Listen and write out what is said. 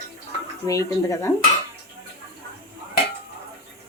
Wait ఉంది కదా.